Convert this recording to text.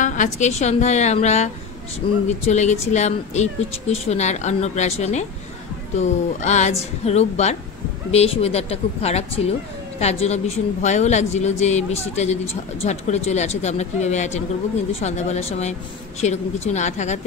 আজকের সন্ধ্যায় আমরা চলে গেছিলাম এই পুচকু সোনার অন্নপ্রাশনে। তো আজ রোববার, বেশ ওয়েদারটা খুব খারাপ ছিল, তার জন্য ভীষণ ভয়ও লাগছিল যে বৃষ্টিটা যদি ঝট করে চলে আসে তো আমরা কীভাবে অ্যাটেন্ড করবো। কিন্তু সন্ধ্যাবেলার সময় সেরকম কিছু না থাকাতে।